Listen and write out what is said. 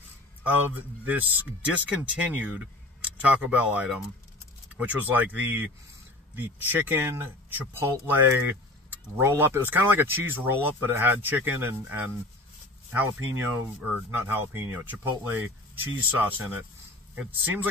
Of this discontinued Taco Bell item, which was like the chicken chipotle roll-up. It was kind of like a cheese roll-up, but it had chicken and jalapeno, or not jalapeno, chipotle cheese sauce in it. It seems like